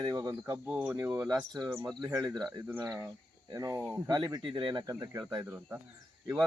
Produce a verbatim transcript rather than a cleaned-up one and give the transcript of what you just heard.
ಇವಾಗ ಒಂದು ಕಬ್ಬು ನೀವು ಲಾಸ್ಟ್ ಮೊದಲು ಹೇಳಿದ್ರ, ಇದನ್ನ ಏನೋ ಖಾಲಿ ಬಿಟ್ಟಿದ್ದೀರ ಏನಕ್ಕಂತ ಕೇಳ್ತಾ ಇದ್ರು ಅಂತ. ಇವಾಗ.